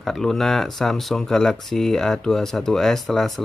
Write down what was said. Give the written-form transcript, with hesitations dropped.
Lunak Samsung Galaxy A21s telah.